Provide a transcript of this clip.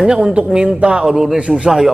Hanya untuk minta, aduh ini susah ya.